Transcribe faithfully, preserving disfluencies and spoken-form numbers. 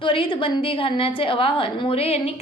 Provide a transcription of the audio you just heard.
त्वरित बंदी घालण्याचे आवाहन मोरे यांनी.